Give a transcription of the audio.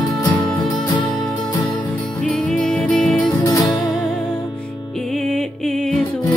It is well, it is well.